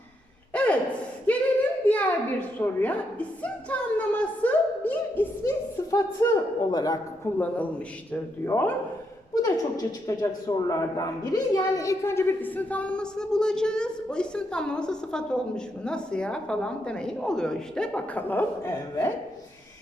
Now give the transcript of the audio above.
Evet, gelelim diğer bir soruya. İsim tamlaması bir ismin sıfatı olarak kullanılmıştır diyor. Bu da çokça çıkacak sorulardan biri. Yani ilk önce bir isim tamlamasını bulacağız. O isim tamlaması sıfat olmuş mu? Nasıl ya falan demeyin. Oluyor işte. Bakalım. Evet.